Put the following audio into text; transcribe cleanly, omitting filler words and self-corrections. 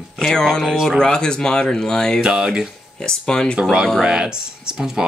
Hey Arnold, Rocko's Modern Life. Doug. Yeah, SpongeBob. The Rugrats. SpongeBob.